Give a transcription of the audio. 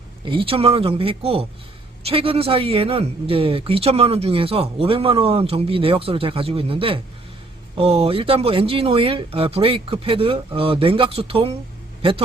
2천만 원 정비했고, 최근 사이에는 이제 그 2천만 원 중에서 500만 원 정비 내역서를 제가 가지고 있는데, 일단 뭐 엔진 오일, 브레이크 패드, 냉각수통,